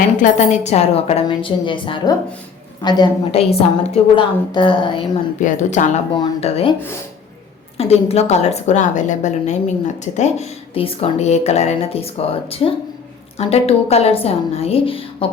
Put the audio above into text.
Line cloth అని ఇచ్చారు, అక్కడ మెన్షన్ చేశారు. అదే అనమాట. ఈ సమ్మర్కి కూడా అంత ఏమనిపించదు, చాలా బాగుంటుంది. దీంట్లో కలర్స్ కూడా అవైలబుల్ ఉన్నాయి. మీకు నచ్చితే తీసుకోండి, ఏ కలర్ అయినా తీసుకోవచ్చు. అంటే 2 కలర్సే ఉన్నాయి.